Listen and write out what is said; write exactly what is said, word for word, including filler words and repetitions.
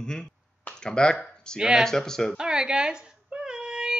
Mm-hmm. Come back. See you on Yeah. next episode. All right, guys. Bye.